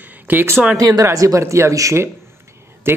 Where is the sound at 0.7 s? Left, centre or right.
Right.